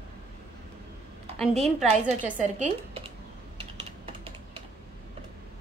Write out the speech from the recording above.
and దీని price వచ్చేసరికి